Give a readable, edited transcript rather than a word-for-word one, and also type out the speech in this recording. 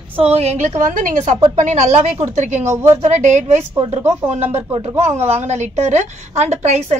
So எங்களுக்கு வந்து நீங்கள் சப்போர்ட் பண்ணி நல்லாவே கொடுத்துருக்கீங்க. ஒவ்வொருத்தரும் டேட் வைஸ் போட்டிருக்கோம், ஃபோன் நம்பர் போட்டிருக்கோம், அவங்க வாங்கின litre and price.